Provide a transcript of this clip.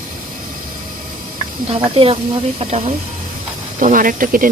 ধাবাতে এরকমভাবেই কাটা হয়। তো আমি আরেকটা কেটে।